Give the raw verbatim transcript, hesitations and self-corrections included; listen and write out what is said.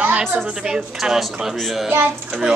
How nice is it to be kind of It's awesome. close? Every, uh, Yeah, every.